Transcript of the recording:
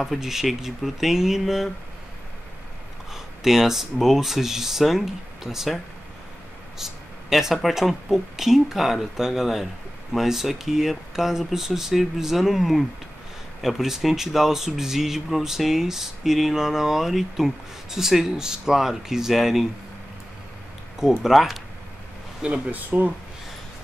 De shake de proteína. Tem as bolsas de sangue, tá certo? Essa parte é um pouquinho cara, tá, galera? Mas isso aqui é caso a pessoa esteja precisando muito. É por isso que a gente dá o subsídio para vocês irem lá na hora e tum. Se vocês, claro, quiserem cobrar pela pessoa,